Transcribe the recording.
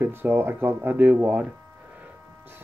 So I got a new one.